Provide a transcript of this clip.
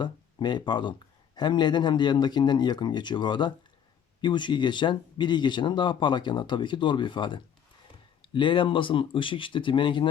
M pardon. Hem L'den hem de yanındakinden I akım geçiyor burada. 1,5 I geçen 1 I geçenden daha parlak yanar. Tabii ki doğru bir ifade. L lambasının ışık şiddeti M'ninkinden